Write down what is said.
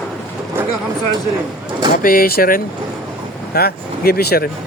Hanggang 25. ما في 20؟ Ha? Give 20.